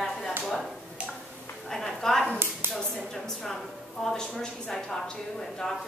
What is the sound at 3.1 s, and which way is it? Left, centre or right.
A woman's voice, centre.